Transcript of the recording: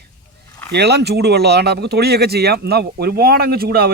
ഇളം ചൂട് വെള്ളം, അതുകൊണ്ട് നമുക്ക് തൊടിയൊക്കെ ചെയ്യാം. എന്നാൽ ഒരുപാടങ്ങ് ചൂടാവും.